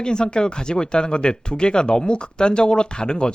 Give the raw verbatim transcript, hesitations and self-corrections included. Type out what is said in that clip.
성격을 가지고 있다는 건데 두 개가 너무 극단적으로 다른 거죠.